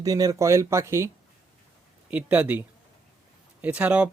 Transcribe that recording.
দিনের কয়েল পাখি ইত্যাদি। এছাড়াও।